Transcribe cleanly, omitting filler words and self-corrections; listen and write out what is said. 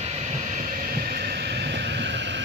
(no speech)